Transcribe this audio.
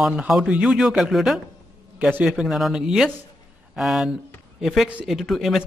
On how to use your calculator, Casio fx-901ES and FX-82MS.